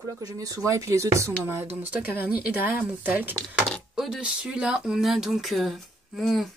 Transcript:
Couleur que je mets souvent et puis les autres sont dans mon stock à vernis et derrière mon talc. Au-dessus là on a donc mon